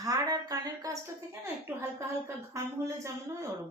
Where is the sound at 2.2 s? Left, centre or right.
Right.